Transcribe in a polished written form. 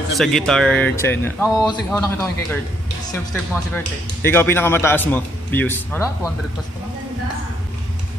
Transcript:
Sa guitar, Chena. Oo, sige, oo, nakita ko yung kay Kurt. Subscribe mo nga si Kurt eh. Ikaw, pinakamataas mo, views. Wala, 200 plus pa lang.